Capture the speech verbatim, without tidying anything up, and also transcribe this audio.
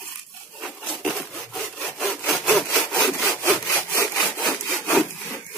(no speech)